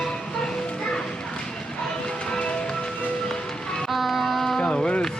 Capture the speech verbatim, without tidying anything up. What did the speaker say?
Uh, Kiana, where is